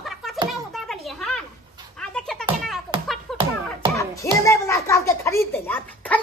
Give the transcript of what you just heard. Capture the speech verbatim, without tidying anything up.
ओकरा कथी ले दऽ देलियै हन? आ देखिए त केना खटखट कऽ रहल छै। खेले वाला काल के खरीद देला।